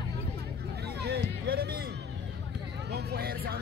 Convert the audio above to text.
Hey, Jeremy, con fuerza.